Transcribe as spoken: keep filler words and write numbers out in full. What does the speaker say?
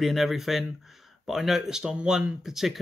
And everything. But I noticed on one particular